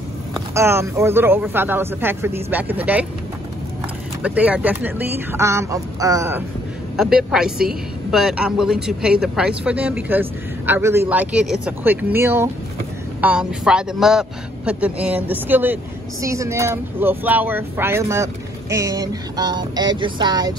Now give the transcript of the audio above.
Or a little over $5 a pack for these back in the day. But they are definitely a bit pricey, but I'm willing to pay the price for them because I really like it. It's a quick meal. You fry them up, put them in the skillet, season them, a little flour, fry them up, and add your sides.